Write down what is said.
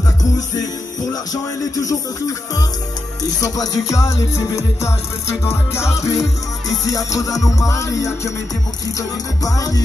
Ta cousine, pour l'argent elle est toujours. Ils sont pas du calibre, c'est bel étage, je me fais dans la cabine. Ici y'a trop d'anomalies, y'a que mes démons qui veulent une compagnie.